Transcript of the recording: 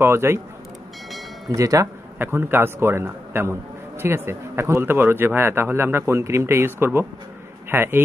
পাওয়া যায়, যেটা এখন কাজ করে না তেমন, ঠিক আছে। এখন বলতে পারো যে ভাইয়া তাহলে আমরা কোন ক্রিমটা ইউজ করব? হ্যাঁ, এই।